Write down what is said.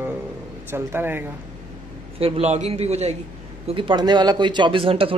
चलता रहेगा। फिर ब्लॉगिंग भी हो जाएगी, क्योंकि पढ़ने वाला कोई 24 घंटा थोड़ी।